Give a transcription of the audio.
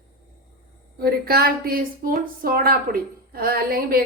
ഒരു 1/4 ടീസ്പൂൺ സോഡാപ്പൊടി, അല്ലെങ്കിൽ.